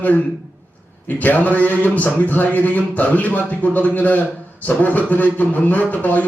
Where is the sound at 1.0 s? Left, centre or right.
Left.